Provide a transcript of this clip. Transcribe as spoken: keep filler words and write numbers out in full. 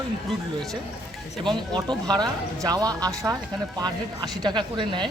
Include রয়েছে এবং auto ভাড়া যাওয়া আসা এখানে পার হেড আশি টাকা করে নেয়।